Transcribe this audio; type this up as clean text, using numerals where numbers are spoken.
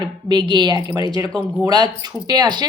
বেগে একেবারে যেরকম ঘোড়া ছুটে আসে।